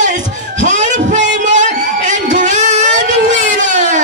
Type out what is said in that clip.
Hall of Famer and Grand Winner.